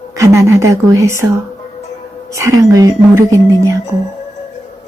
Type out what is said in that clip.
가난하다고 해서 사랑을 모르겠느냐고.